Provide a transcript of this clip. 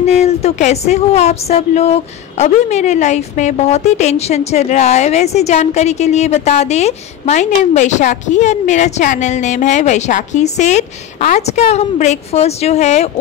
तो कैसे हो आप सब लोग। अभी मेरे लाइफ में बहुत ही टेंशन चल रहा है। वैसे जानकारी के लिए बता दें, my name Vaishakhi and मेरा चैनल नेम है वैशाखी सेठ। आज का हम ब्रेकफास्ट जो है